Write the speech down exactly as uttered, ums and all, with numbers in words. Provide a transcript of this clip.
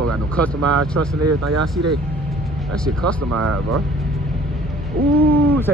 Got no customized trucks and everything. Y'all see that? That shit customized, bro. Ooh.